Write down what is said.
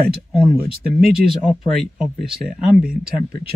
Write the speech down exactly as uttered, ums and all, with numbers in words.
Onwards, the midges operate obviously at ambient temperature.